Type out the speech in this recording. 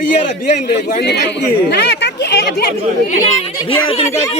বিয়ার দিন কাকি। না কাকি, বিয়ার দিন কাকি।